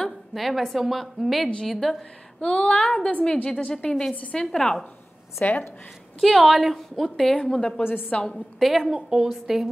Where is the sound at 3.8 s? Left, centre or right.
Left.